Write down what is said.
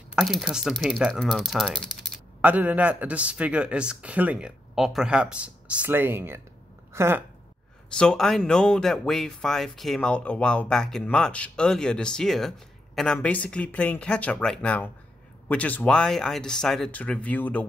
I can custom paint that another time. Other than that, this figure is killing it, or perhaps slaying it. So I know that Wave 5 came out a while back in March earlier this year, and I'm basically playing catch up right now, which is why I decided to review the